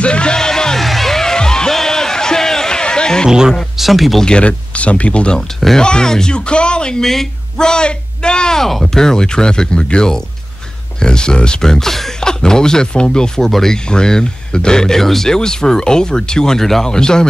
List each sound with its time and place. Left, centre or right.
0.0 s music: left
0.7 s music: centre; by 3.3 s left
3.3 s speech: centre
3.7 s speech: centre
4.2 s speech: left
7.0 s speech: centre
9.0 s speech: centre